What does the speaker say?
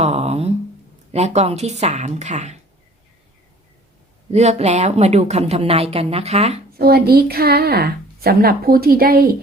2และกองที่ 3 ค่ะ เลือกแล้วมาดูคำทำนายกันนะคะ สวัสดีค่ะสำหรับผู้ที่ได้